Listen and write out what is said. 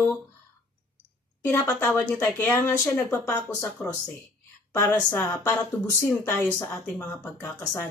Pinapatawad niya tayo. Kaya nga siya nagpapako sa cross eh, para tubusin tayo sa ating mga pagkakasala.